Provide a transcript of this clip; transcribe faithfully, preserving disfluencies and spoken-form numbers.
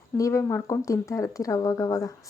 ನೀವೇ ಮಾಡ್ಕೊಂಡು ತಿಂತಾ ಇರ್ತೀರ ಅವಾಗವಾಗ.